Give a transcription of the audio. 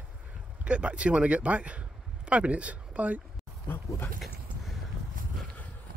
Get back to you when I get back. 5 minutes. Bye. Well, we're back.